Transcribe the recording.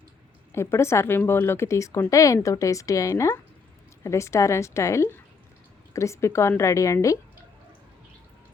ఇప్పుడు సర్వింగ్ బౌల్లోకి తీసుకుంటే ఎంతో టేస్టీ అయిన restaurant style crispy corn ready అండి.